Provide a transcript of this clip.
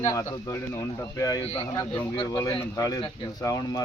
માથું તોડીને ઓન ટપે આવ્યો તો હમે ઢોંગીઓ વળીને થાળી શ્રાવણમાં.